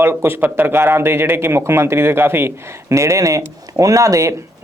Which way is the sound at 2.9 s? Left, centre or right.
Right.